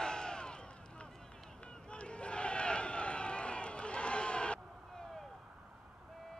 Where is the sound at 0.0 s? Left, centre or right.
Centre.